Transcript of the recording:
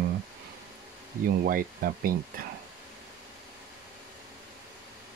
Yung white na paint.